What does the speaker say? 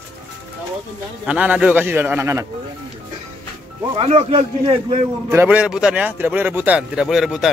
Anak-anak dulu, kasih anak-anak. Tidak boleh rebutan ya, tidak boleh rebutan, tidak boleh rebutan.